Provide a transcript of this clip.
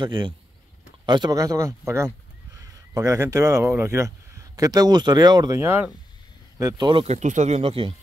Aquí. A este para acá, este para acá, para acá. Para que la gente vea la gira. ¿Qué te gustaría ordeñar de todo lo que tú estás viendo aquí?